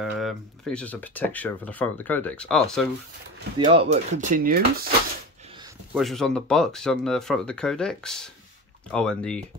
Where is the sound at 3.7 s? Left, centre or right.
Centre.